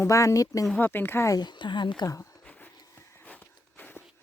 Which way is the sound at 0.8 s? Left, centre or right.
Left.